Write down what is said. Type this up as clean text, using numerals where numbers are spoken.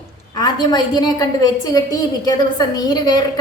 ആദ്യം വൈദ്യനെ കണ്ട് വെച്ച് കെട്ടി, പിറ്റേ ദിവസം നീര് കയറി.